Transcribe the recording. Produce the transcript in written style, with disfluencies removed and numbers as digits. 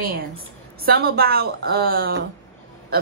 Some about a